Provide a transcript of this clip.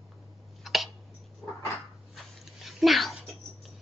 Okay. Now.